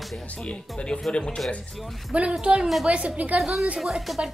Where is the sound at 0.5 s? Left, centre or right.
Left.